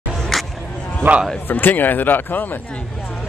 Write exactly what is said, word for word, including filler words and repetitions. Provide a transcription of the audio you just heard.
Live from King Arthur dot com at the